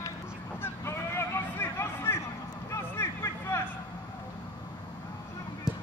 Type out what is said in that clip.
No, don't sleep, don't sleep! Don't sleep, quick first!